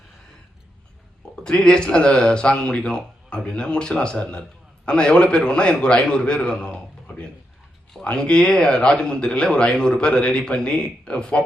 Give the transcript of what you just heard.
3 டேஸில் அந்த சாங் முடிக்கணும் அப்படின்னு. முடிச்சிடலாம் சார்னார். ஆனால் எவ்வளோ பேர் வேணும்னா எனக்கு ஒரு 500 பேர் வேணும் அப்படின்னு. அங்கேயே ராஜமுந்திரியில் ஒரு 500 பேர் ரெடி பண்ணி.